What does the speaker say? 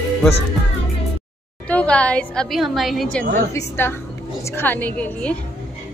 बस। तो गाइस अभी हम आए हैं जंगल पिस्ता कुछ खाने के लिए।